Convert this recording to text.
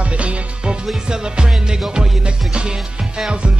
The end. Or please tell a friend, nigga, or your next of kin. L's and